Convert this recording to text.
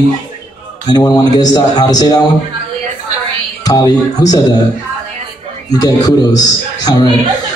Anyone want to guess that? How to say that one? Poly. Who said that? You get kudos. All right.